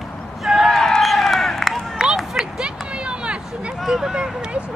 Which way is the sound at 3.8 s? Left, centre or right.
Centre.